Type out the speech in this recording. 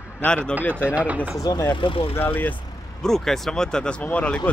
Narednog ljeta i naredne sezone, ako Bog da, ali je bruka i sramota da smo morali godinu.